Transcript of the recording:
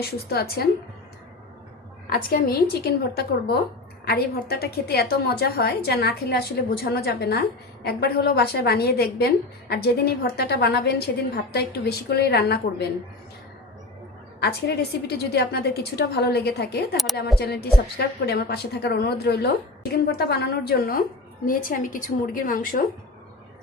সুস্থ আছেন। আজকে আমি চিকেন ভর্তা করব। আর এই ভর্তাটা খেতে এত মজা হয় যা না খেলে আসলে বোঝানো যাবে না। একবার হলেও বাসায় বানিয়ে দেখবেন। আর যেদিন এই ভর্তাটা বানাবেন সেদিন ভাতটা একটু বেশি করেই রান্না করবেন। আজকের এই রেসিপিটি যদি আপনাদের কিছুটা ভালো লেগে থাকে তাহলে আমার চ্যানেলটি সাবস্ক্রাইব করে আমার পাশে থাকার অনুরোধ রইল। চিকেন ভর্তা বানানোর জন্য নিয়েছি আমি কিছু মুরগির মাংস।